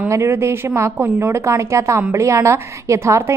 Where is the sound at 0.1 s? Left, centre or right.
Right.